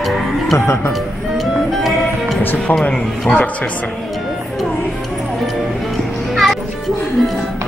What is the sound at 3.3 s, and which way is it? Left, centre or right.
Speech, left.